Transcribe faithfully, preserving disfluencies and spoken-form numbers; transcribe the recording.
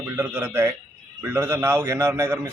Builder करत आहे. बिल्डरचं नाव घेणार नाही, कारण मी.